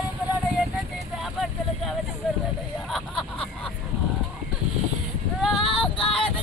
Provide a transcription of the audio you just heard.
என்ன செய்ய சாப்பாட்டுல அவதிப்படுறதையா.